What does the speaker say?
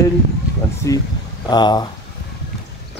You can see.